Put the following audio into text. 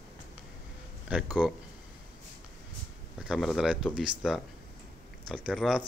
Ecco la camera da letto vista dal terrazzo.